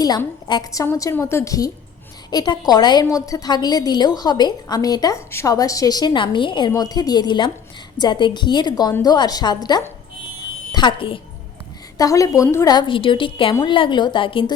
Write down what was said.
দিলাম 1 চামচের মতো ঘি। এটা কড়াইয়ের মধ্যে থাকলে দিলেও হবে, আমি এটা সবার শেষে নামিয়ে এর মধ্যে দিয়ে দিলাম যাতে ঘিয়ের গন্ধ আর স্বাদটা থাকে। তাহলে বন্ধুরা, ভিডিওটি কেমন লাগলো তা কিন্তু